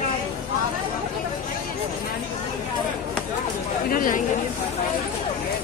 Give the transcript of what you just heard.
इधर जाएंगे।